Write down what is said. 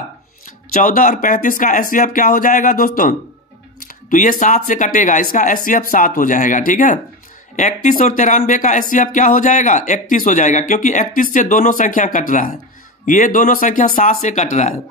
14 और 35 का HCF क्या हो जाएगा दोस्तों? तो ये 7 से कटेगा, इसका HCF 7 हो जाएगा, ठीक है। 31 और 93 का HCF क्या हो जाएगा? 31 हो जाएगा, क्योंकि 31 से दोनों संख्या कट रहा है, ये दोनों संख्या 7 से कट रहा है।